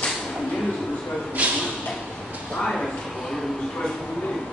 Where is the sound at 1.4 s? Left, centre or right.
Right.